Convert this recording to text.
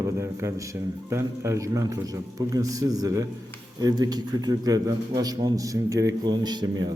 Değerli kardeşlerim, ben Ercüment Hoca. Bugün sizlere evdeki kötülüklerden ulaşmanız için gerekli olan işlemi yazacağım.